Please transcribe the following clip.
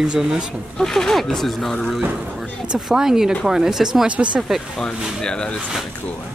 On this one. What the heck? This is not a real unicorn. It's a flying unicorn. It's just more specific. Oh, I mean, yeah, that is kind of cool.